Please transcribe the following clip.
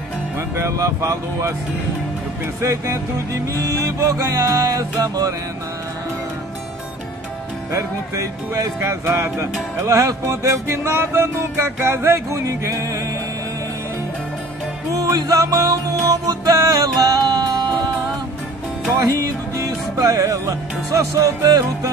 Quando ela falou assim, eu pensei dentro de mim, vou ganhar essa morena. Perguntei, tu és casada? Ela respondeu que nada, nunca casei com ninguém. Pus a mão no ombro dela, sorrindo disse pra ela, eu sou solteiro também.